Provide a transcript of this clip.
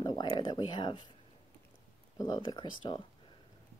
The wire that we have below the crystal.